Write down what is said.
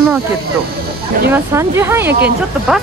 マーケット。今3時半やけん、ちょっとバ